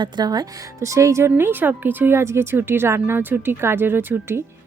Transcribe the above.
যাত্রা হয়, তো সেই জন্যেই সব কিছুই আজকে ছুটি, রান্নাও ছুটি, কাজেরও ছুটি।